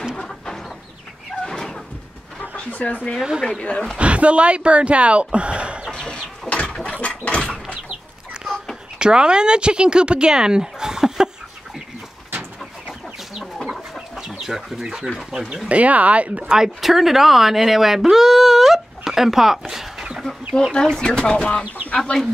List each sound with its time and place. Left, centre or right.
0.1 s chicken: centre
1.4 s a sound: centre
2.5 s speech: left
3.2 s speech: centre
3.6 s speech: centre
4.0 s speech: right
5.9 s a sound: centre
8.9 s speech: centre
13.7 s chicken: centre
14.4 s speech: centre
15.7 s speech: right
16.5 s speech: centre
19.7 s a sound: centre
20.7 s speech: centre